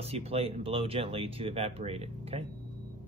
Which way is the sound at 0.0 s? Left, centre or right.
Centre.